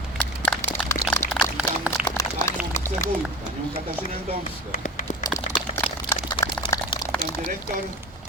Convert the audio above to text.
Witam panią wicewójt, panią Katarzynę Dąbską. Witam dyrektor